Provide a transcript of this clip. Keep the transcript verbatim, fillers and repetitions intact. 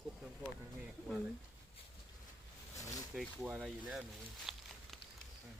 ครบทั้งพ่อทั้งแม่กลัวอะไร หนูไม่เคยกลัวอะไรอยู่แล้วหนู